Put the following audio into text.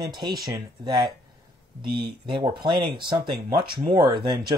That they were planning something much more than just